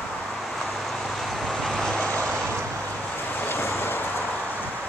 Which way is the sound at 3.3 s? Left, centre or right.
Left.